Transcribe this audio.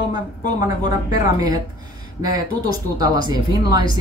Kolmannen vuoden perämiehet, ne tutustuu tällaisiin finlaisiin.